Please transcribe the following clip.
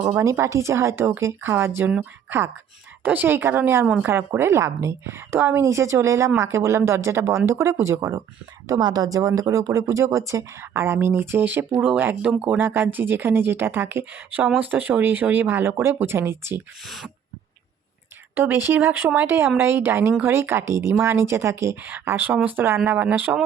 ভগবানই পাঠিয়েছে হয়তো ওকে খাওয়ার জন্য, খাক। তো সেই কারণে আর মন খারাপ করে লাভ নেই। তো আমি নিচে চলে এলাম, মাকে বললাম দরজাটা বন্ধ করে পুজো করো। তো মা দরজা বন্ধ করে ওপরে পুজো করছে, আর আমি নিচে এসে পুরো একদম কোনা কাঞ্চি যেখানে যেটা থাকে সমস্ত সরিয়ে সরিয়ে ভালো করে পুছে নিচ্ছি। তো বেশিরভাগ সময়টাই আমরা এই ডাইনিং ঘরেই কাটিয়ে দিই, মা নিচে থাকে আর সমস্ত রান্না বান্না সমস্ত।